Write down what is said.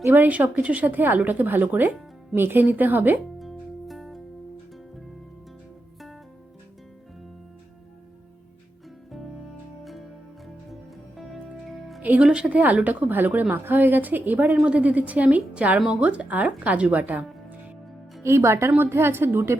এবার এই সব কিছুর সাথে আলুটাকে ভালো করে মেখে নিতে হবে। এইগুলোর সাথে আলুটা খুব ভালো করে মাখা হয়ে গেছে। এবার এর মধ্যে দিয়ে দিচ্ছি আমি চার মগজ আর কাজু বাটা। এই বাটার মধ্যে আছে 2 টেবিল